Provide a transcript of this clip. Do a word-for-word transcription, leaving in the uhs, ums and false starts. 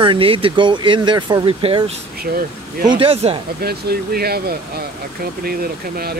A need to go in there for repairs? Sure. Yeah. Who does that? Eventually, we have a, a, a company that'll come out.